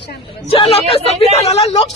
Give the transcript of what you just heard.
ज्या लोक संविधानाला लोक.